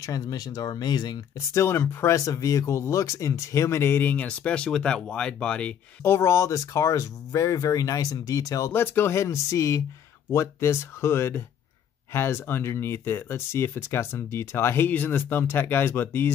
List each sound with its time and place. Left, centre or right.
0.0 s speech: left
1.5 s speech: left; by 5.8 s centre
6.0 s speech: left
8.7 s speech: left